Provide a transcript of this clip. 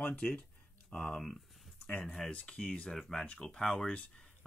Haunted, and has keys that have magical powers.